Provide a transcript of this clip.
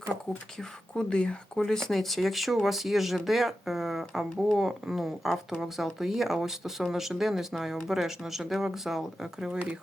Кубків. Куди? Колісниця. Якщо у вас є ЖД або, ну, автовокзал, то є, а ось стосовно ЖД, не знаю, обережно, ЖД вокзал, Кривий Ріг.